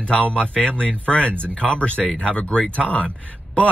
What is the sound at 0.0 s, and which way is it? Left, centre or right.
Speech, left.